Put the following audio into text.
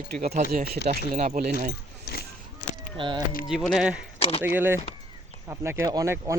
একটি কথা যে সেটা আসলে না বলেই নাই। জীবনে চলতে গেলে আপনাকে অনেক।